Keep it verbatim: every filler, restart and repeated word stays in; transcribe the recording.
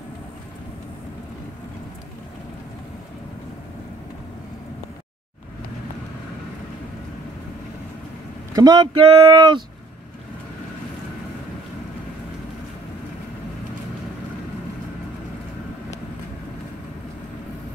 Come up, girls.